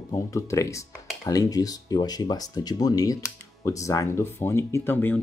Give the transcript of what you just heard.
.3. Além disso, eu achei bastante bonito o design do fone e também o